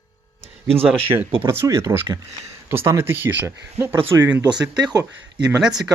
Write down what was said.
Він зараз ще попрацює трошки, то стане тихіше. Ну, працює він досить тихо, і мене цікаво.